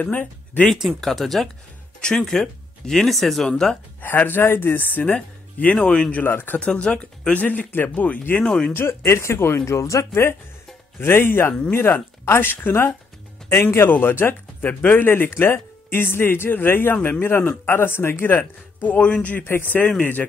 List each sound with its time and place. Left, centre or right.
0.0 s speech: left
0.7 s speech: centre
4.0 s speech: left
6.6 s speech: centre
8.7 s speech: left
9.7 s speech: left
11.0 s speech: left
13.8 s speech: left
16.9 s speech: left
17.2 s speech: left
19.4 s speech: left